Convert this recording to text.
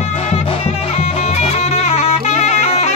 (no speech)